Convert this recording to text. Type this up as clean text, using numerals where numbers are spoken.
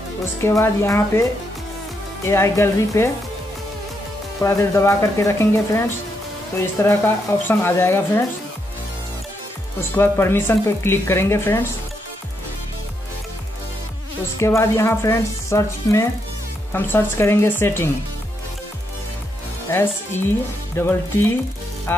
उसके बाद यहाँ पे AI gallery पे थोड़ा देर दबा करके रखेंगे फ्रेंड्स, तो इस तरह का ऑप्शन आ जाएगा फ्रेंड्स। उसके बाद परमिशन पे क्लिक करेंगे फ्रेंड्स। उसके बाद यहाँ फ्रेंड्स सर्च में हम सर्च करेंगे सेटिंग, SETTING।